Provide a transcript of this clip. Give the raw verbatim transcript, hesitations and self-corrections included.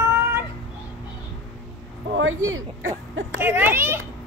For you. Okay, ready?